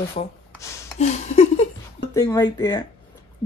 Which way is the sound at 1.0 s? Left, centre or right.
Centre.